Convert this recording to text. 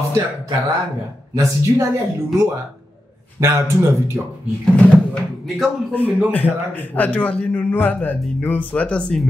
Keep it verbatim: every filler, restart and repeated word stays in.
Mafuta ya kukaranga na sijui nani alinunua na hatuna vitu ya kupika. Yaani watu ni kama mlikuwa mmenunua mkarange kwa Ati walinunua na ni nusu, hata si.